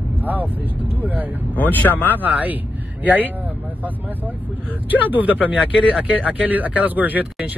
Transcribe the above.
Alfred, tudo lugar. Onde chamar, vai. E aí? Mas faço mais só iFood mesmo. Tira uma dúvida pra mim, aquelas gorjetas que a gente